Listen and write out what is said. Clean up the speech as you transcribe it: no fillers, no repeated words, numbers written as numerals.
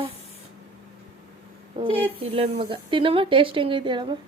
ಇಲ್ಲೊಂದು ಮಗ. ತಿನ್ನಮ್ಮ, ಟೇಸ್ಟ್ ಹೆಂಗೈತೆ ಹೇಳಮ್ಮ.